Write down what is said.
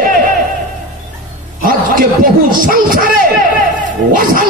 আজকে বহু সংসারে।